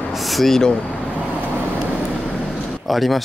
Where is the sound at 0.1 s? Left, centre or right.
Centre.